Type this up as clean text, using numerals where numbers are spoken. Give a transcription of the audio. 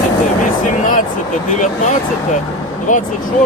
18, 19, 26.